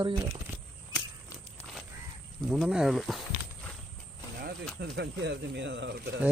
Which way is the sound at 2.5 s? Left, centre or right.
Centre.